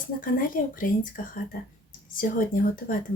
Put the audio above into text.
На каналі Українська хата. Сьогодні готуватимемо.